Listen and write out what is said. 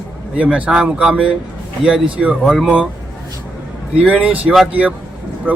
અહીંયા મહેસાણા મુકામે જીઆઈડીસી હોલમાં ત્રિવેણી સેવાકીય.